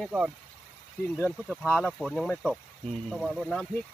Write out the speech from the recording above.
นี่ก็ สิ้นเดือนพฤษภาแล้วฝนยังไม่ตก ต้องมารดน้ำพริก